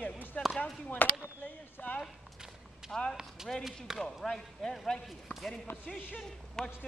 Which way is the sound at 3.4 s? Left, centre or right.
Centre.